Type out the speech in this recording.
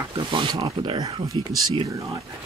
Up on top of there. I don't know if you can see it or not.